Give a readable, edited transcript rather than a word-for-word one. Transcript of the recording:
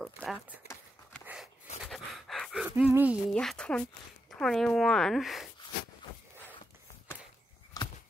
That. Me, 2021.